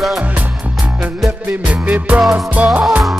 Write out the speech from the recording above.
And let me make me prosper.